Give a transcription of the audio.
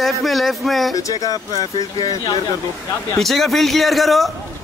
Left में, left में। पीछे का फील्ड क्लियर कर दो। पीछे का फील्ड क्लियर करो।